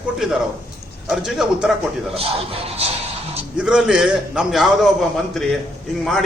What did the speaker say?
ಕೊಟ್ಟಿದ್ದಾರೆ ಅವರು, ಅರ್ಜಿಗೆ ಉತ್ತರ ಕೊಟ್ಟಿದ್ದಾರೆ ಅಷ್ಟೇ. ಇದರಲ್ಲಿ ನಮ್ ಯಾವುದೋ ಒಬ್ಬ ಮಂತ್ರಿ ಹಿಂಗ್ ಮಾಡಿ.